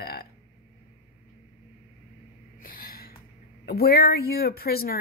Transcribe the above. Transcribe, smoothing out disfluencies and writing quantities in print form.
That? Where are you a prisoner